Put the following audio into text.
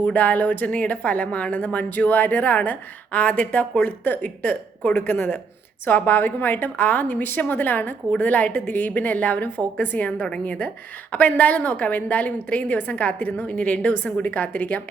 ഗൂഢാലോചനയുടെ ഫലമാണെന്ന് മഞ്ജു വാര്യറാണ് ആദ്യത്തെ കൊളുത്ത് ഇട്ട് കൊടുക്കുന്നത്. സ്വാഭാവികമായിട്ടും ആ നിമിഷം മുതലാണ് കൂടുതലായിട്ട് ദിലീപിനെ എല്ലാവരും ഫോക്കസ് ചെയ്യാൻ തുടങ്ങിയത്. അപ്പോൾ എന്തായാലും നോക്കാം. എന്തായാലും ഇത്രയും ദിവസം കാത്തിരുന്നു, ഇനി 2 ദിവസം കൂടി കാത്തിരിക്കാം.